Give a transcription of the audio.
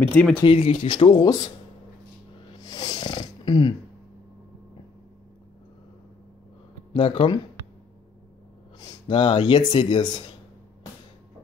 Mit dem betätige ich die Storos. Na komm. Na, jetzt seht ihr es.